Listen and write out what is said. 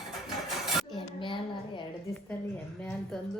ಎಮ್ಮೆ ಹಾಲ 2 ದಿವಸದಲ್ಲಿ ಎಮ್ಮೆ ಹಾಲು ತಂದು.